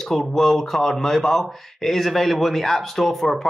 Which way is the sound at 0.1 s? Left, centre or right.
Centre.